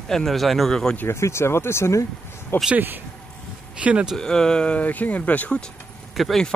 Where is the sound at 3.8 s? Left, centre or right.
Right.